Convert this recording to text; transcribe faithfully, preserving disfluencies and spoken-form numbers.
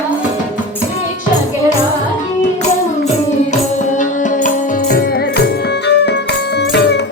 ಭಿಕ್ಷಕ್ಕೆ ರಾಗಿ ತಂದಿರೆ.